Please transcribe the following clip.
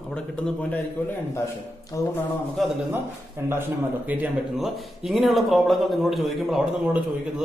അവിടെ കിട്ടുന്ന പോയിന്റ് ആയിരിക്കുമല്ലോ എൻ ഡാഷ്. അതുകൊണ്ടാണ് നമുക്ക് അതിൽ നിന്ന് എൻ ഡാഷിനെ ലൊക്കേറ്റ് ചെയ്യാൻ പറ്റുന്നത്. ഇങ്ങനെയുള്ള പ്രോബ്ലങ്ങൾ നിങ്ങളോട് ചോദിക്കുമ്പോൾ അവിടെ നിങ്ങളോട് ചോദിക്കുന്നത്.